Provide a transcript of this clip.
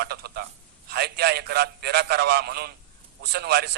वाटत होता. हाय त्या एकरात पेरा करावा म्हणून उसनवारीसाठी.